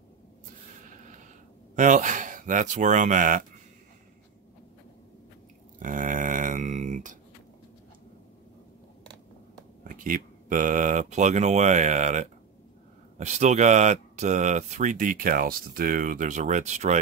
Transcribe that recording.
Well, that's where I'm at. And I keep plugging away at it. I've still got 3 decals to do. There's a red stripe.